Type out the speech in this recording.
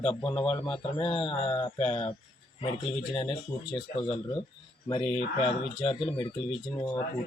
డబ్బు ఉన్న వాళ్ళు మాత్రమే మెడికల్ విద్యను అనేది పూర్తి చేసుకోగలరు. మరి పేద విద్యార్థులు మెడికల్ విద్యను పూర్తి.